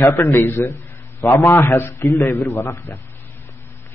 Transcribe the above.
Happened is, Rama has killed every one of them.